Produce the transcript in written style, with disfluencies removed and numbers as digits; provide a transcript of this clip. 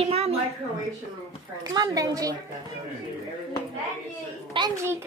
Mommy. My Croatian friends Come on, Benji. Like that though, too. Everything had to be a certain way. Benji.